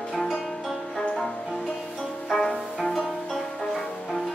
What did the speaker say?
(no speech)